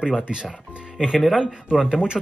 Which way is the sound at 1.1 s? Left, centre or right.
Centre.